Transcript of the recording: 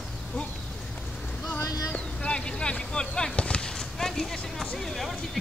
Dos ahí, Tranqui, tranqui, Paul, tranqui. Tranqui, que ese no sirve. A ver si te.